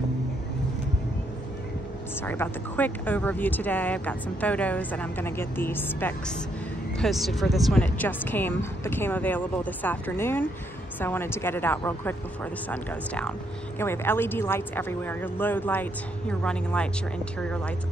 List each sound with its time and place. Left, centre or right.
2.2 s speech: centre